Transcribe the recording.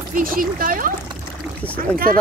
Fishing tayo? Ang.